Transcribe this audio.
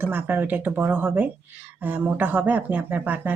আপনার ওইটা একটু বড় হবে, মোটা হবে। আপনি আপনার পার্টনার।